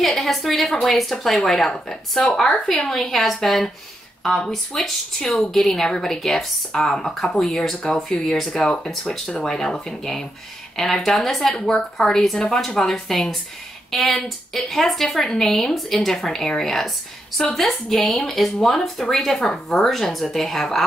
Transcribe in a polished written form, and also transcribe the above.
It has three different ways to play White Elephant. So our family has been, we switched to getting everybody gifts a couple years ago, a few years ago, and switched to the White Elephant game. And I've done this at work parties and a bunch of other things. And it has different names in different areas. So this game is one of three different versions that they have.